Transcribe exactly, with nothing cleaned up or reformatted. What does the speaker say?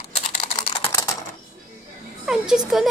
I'm just gonna